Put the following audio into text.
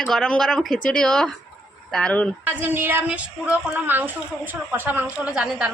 গরম গরম খিচুড়ি, ও দারুণ। আজকে নিরামিষ পুরো, কোনো মাংস ফাংস, কষা মাংস হলে জানি দারুণ।